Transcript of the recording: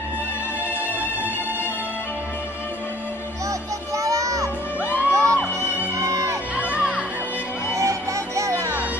Go Daniela! Go Daniela!